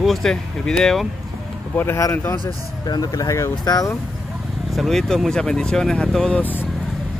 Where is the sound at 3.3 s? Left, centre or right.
Left.